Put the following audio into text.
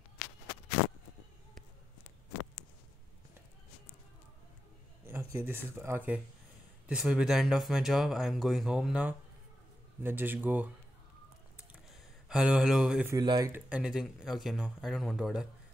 Okay, this is okay. This will be the end of my job. I'm going home now. Let's just go. Hello, hello. If you liked anything. Okay, no, I don't want to order.